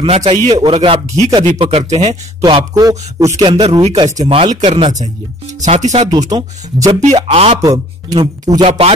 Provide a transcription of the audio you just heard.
करना चाहिए और अगर आप घी का दीपक करते हैं तो आपको उसके अंदर रुई का इस्तेमाल करना चाहिए। साथ ही साथ दोस्तों, जब भी आप पूजा पाठ